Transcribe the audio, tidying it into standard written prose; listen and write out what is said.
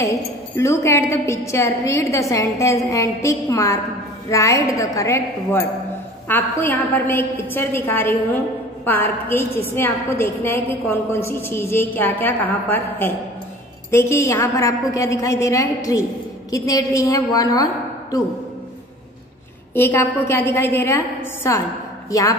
Look at the picture, read the sentence and tick mark, write the correct word. आपको यहाँ पर मैं एक पिक्चर दिखा रही हूँ पार्क की, जिसमें आपको देखना है कि कौन कौन सी चीज़ें क्या क्या कहाँ पर है। देखिए यहाँ पर आपको क्या दिखाई दे रहा है, ट्री। कितने ट्री हैं, 1 और 2। एक आपको क्या दिखाई दे रहा है, सन। यहाँ।